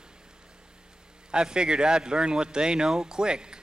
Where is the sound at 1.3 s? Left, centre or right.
Right.